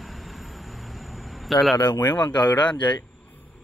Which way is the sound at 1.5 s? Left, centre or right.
Centre.